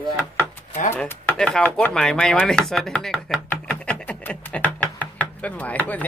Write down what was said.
ฮะ ได้ข่าวกฎหมายใหม่มาในซอยแน่ๆ กฎหมายเปิ้น